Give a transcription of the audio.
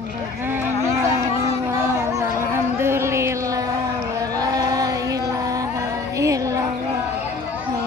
Subhanallah walhamdulillah wala ilaha illallah.